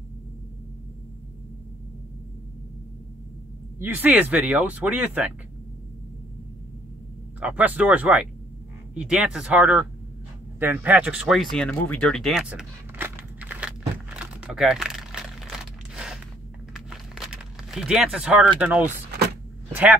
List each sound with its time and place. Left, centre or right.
3.8 s speech: centre
7.3 s speech: centre
10.6 s a sound: centre
16.7 s crumpling: centre
18.6 s speech: centre